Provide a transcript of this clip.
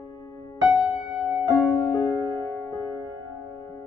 (no speech)